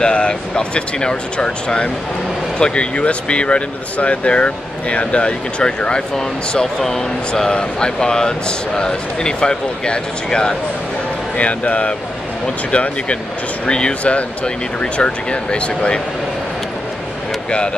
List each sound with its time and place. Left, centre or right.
0.0 s speech: left
11.3 s speech: left